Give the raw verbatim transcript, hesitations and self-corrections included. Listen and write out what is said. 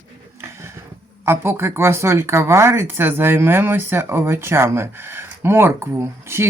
А поки квасолька вариться, займемося овочами. Моркву.